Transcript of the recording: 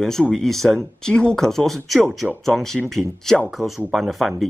元素于一身，几乎可说是舅舅庄心平教科书般的范例。